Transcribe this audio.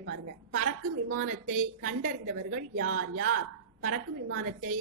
பாருங்க. பறக்கும் விமானத்தை கண்டறிந்தவர்கள் யார் யார்? பறக்கும் விமானத்தை